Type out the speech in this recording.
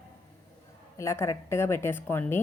ఇలా కరెక్ట్గా పెట్టేసుకోండి.